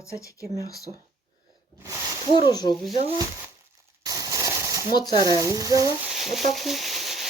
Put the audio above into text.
Це тільки м'ясо. Творожок взяла, моцарелу взяла отаку.